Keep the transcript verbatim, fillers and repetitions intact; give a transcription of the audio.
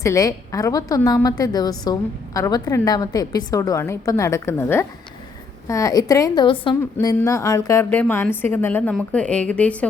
ലെ അറുപത്തൊന്നാമത്തെ ദിവസവും അറുപത്തിരണ്ടാമത്തെ എപ്പിസോഡുമാണ് ഇപ്പം നടക്കുന്നത്. ഇത്രയും ദിവസം നിന്ന ആൾക്കാരുടെ മാനസിക നില നമുക്ക് ഏകദേശം.